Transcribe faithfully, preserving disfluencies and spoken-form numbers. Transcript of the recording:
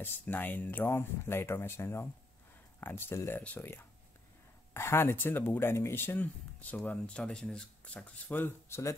S nine ROM, LiteROM S nine ROM, and still there. So yeah, and it's in the boot animation. So our installation is successful. So let's